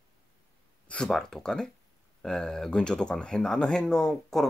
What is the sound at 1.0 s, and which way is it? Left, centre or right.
Speech, centre.